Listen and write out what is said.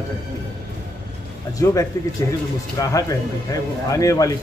और जो व्यक्ति के चेहरे पर मुस्कुराहट रहती है वो आने वाली।